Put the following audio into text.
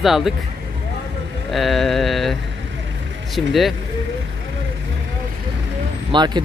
Aldık. Şimdi market.